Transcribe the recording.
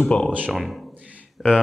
Super ausschauen.